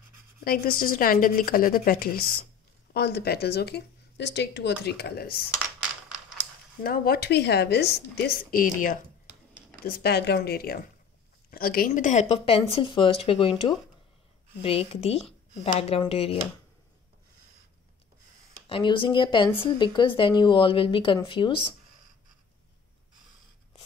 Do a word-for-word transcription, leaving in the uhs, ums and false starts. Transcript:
Like this, just randomly color the petals, all the petals, okay? Just take two or three colors. Now what we have is this area, this background area. Again, with the help of pencil first, we're going to break the background area. I'm using a pencil because then you all will be confused.